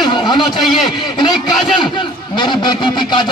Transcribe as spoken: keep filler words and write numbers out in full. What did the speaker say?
होना चाहिए। नहीं, काजल मेरी बेटी थी, काजल।